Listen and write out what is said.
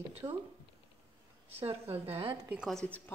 To circle that because it's